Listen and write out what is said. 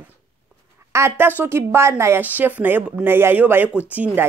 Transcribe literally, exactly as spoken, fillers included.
Ata soki bana ya chef na, ye, na ya yo baye kotinda.